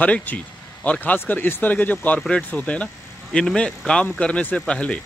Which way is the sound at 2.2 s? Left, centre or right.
Centre.